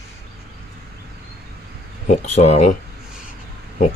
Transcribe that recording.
62 6